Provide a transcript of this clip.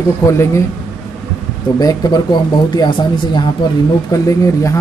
को खोल लेंगे तो बैक कवर को हम बहुत ही आसानी से यहाँ पर रिमूव कर लेंगे। और यहाँ।